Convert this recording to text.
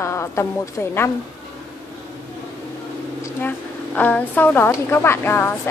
Tầm 1,5 nha. Sau đó thì các bạn sẽ